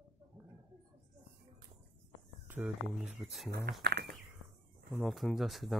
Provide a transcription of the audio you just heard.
Gördüyümüz bu çınar 16-cı əsrdən.